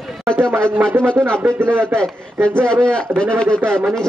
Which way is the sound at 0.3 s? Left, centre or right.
Left.